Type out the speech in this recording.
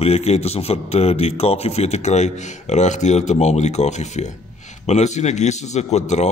Gebreke het is om vir die KGV te kry reg deur te maal met die KGV. Maar nou sien ek hier is 'n kwadraat.